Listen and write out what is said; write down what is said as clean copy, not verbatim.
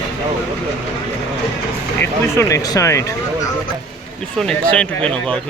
2161, 2161 રૂપિયાનો ભાવ.